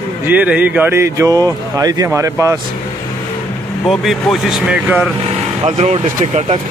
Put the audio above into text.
ये रही गाड़ी जो आई थी हमारे पास, बॉबी पोशिश मेकर, हजरो डिस्ट्रिक्ट कटक।